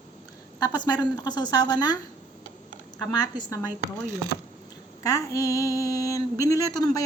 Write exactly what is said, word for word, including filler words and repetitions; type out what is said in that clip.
Tapos mayroon din ako sausawan na kamatis na may toyo. Kain! Binili ito ng bayan.